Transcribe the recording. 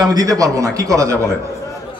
আমি দিতে পারবো না, কি করা যায় বলেন?